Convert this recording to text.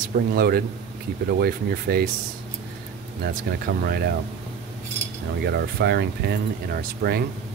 Spring loaded, keep it away from your face, and that's going to come right out. Now we got our firing pin in our spring.